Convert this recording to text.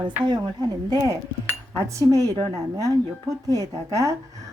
사용을 하는데, 아침에 일어나면 이 포트에다가